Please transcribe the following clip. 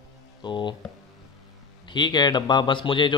तो ठीक है डब्बा, बस मुझे जो।